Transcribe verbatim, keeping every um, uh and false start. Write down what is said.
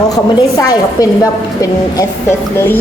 เขาไม่ได้ใส่เขาเป็นแบบเป็นอ c เซสซอรี่